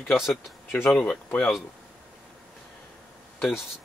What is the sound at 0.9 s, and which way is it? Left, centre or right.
Speech, left.